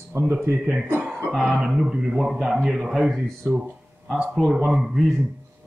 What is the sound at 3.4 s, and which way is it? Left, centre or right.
Speech, right.